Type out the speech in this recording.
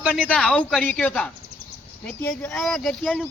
ખબર નહીં તાણ, હવે હું કરી કયો તાણ. ગટિયા, અરે ગટિયાનું.